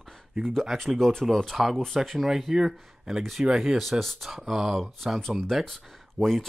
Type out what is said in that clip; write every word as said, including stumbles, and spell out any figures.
You can actually go to the toggle section right here, and you can see right here it says uh, Samsung DeX. When you